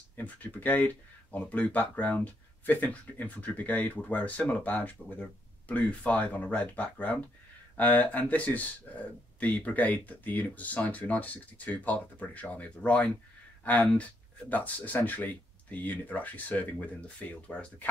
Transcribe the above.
Infantry Brigade on a blue background. 5th Infantry Brigade would wear a similar badge but with a blue 5 on a red background. And this is the brigade that the unit was assigned to in 1962, part of the British Army of the Rhine, and that's essentially the unit they're actually serving within the field, whereas the